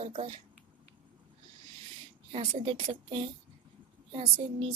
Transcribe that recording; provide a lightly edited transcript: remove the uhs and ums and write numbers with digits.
कर यहाँ से देख सकते हैं, यहाँ से नीचे।